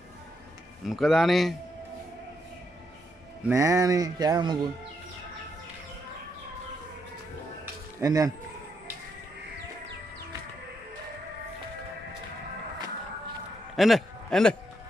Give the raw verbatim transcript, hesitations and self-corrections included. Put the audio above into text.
මොකද අනේ? නෑනේ කෑම මොකෝ. එන්න යන්න. එන්න එන්න.